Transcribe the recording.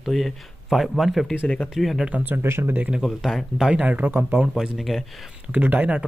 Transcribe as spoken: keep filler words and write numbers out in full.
तो ये five one fifty से लेकर three hundred concentration में देखने को मिलता है। Die nitro compound poisoning है, तो डाई नाइट्रो।